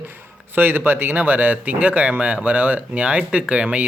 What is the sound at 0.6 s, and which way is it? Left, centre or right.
Speech, right.